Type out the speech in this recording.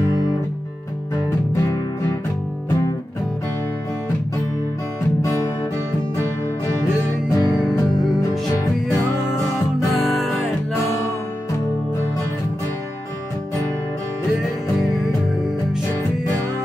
Yeah, you shook me all night long. Yeah, you shook me all.